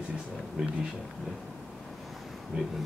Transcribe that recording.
This is reddish, yeah. Red.